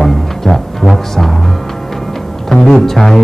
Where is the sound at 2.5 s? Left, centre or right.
Centre.